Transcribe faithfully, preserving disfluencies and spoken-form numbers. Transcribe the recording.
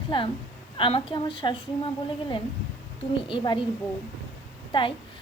দেখলাম আমাকে আমার শাশুড়ি মা বলে গেলেন, তুমি এ বাড়ির বউ, তাই।